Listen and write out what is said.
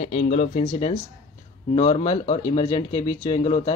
Angle of incidence. Normal और emergent के बीच जो एंगल होता है।